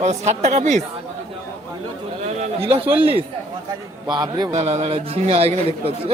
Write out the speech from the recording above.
60 টাকা piece, kilo 40। বাপরে, দাঁড়া দাঁড়া, ঝিঙা এখানে দেখতে পাচ্ছি।